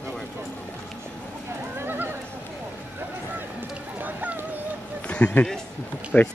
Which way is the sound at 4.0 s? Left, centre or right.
Right.